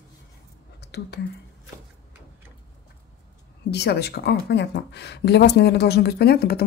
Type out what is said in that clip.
Кто ты? Десяточка. А, понятно. Для вас, наверное, должно быть понятно, потому